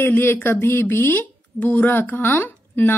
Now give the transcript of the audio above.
लिए कभी भी बुरा काम ना।